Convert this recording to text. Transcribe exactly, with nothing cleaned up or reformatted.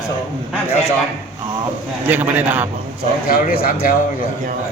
ห้ามแซงกัน อ๋อแยกกันไปเลยนะครับ สองแถวหรือสามแถวเนี่ย